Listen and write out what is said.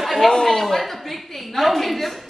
And what is a big thing? Not a kingdom.